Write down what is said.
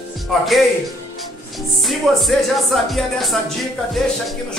Ok? Se você já sabia dessa dica, deixa aqui nos